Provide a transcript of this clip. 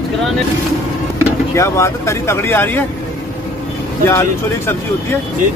क्या बात है, तरी तगड़ी आ रही है। ये आलू छोले की सब्जी होती है।